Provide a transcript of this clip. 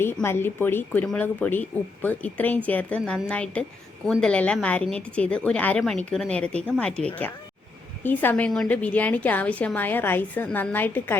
മല്ലിപ്പൊടി, കുരുമുളക് പൊടി, ഉപ്പ് ഇത്രയും ചേർത്ത് നന്നായിട്ട് കൂന്തലെല്ലാം മാരിനേറ്റ് ചെയ്ത് ഒരു അരമണിക്കൂർ നേരത്തേക്ക് മാറ്റി വയ്ക്കാം. ഈ സമയം കൊണ്ട് ബിരിയാണിക്ക് ആവശ്യമായ റൈസ് നന്നായിട്ട്.